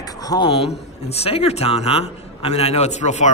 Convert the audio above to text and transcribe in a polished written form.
Home in Saegertown, huh? I mean, I know it's real far